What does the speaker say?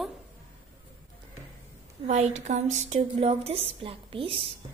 White comes to block this black piece.